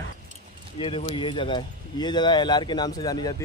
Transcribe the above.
ये देखो ये जगह है, ये जगह LR के नाम से जानी जाती है।